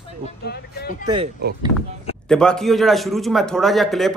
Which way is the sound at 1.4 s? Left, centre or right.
Right.